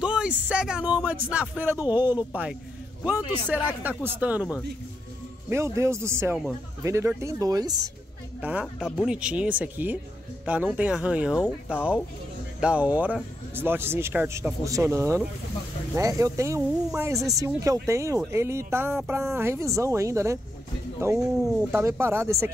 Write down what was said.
Dois Sega Nomads na Feira do Rolo, pai. Quanto será que tá custando, mano? Meu Deus do céu, mano. O vendedor tem dois, tá? Tá bonitinho esse aqui, tá? Não tem arranhão, tal. Da hora. Slotzinho de cartucho tá funcionando, né? Eu tenho um, mas esse um que eu tenho, ele tá pra revisão ainda, né? Então tá meio parado. Esse aqui.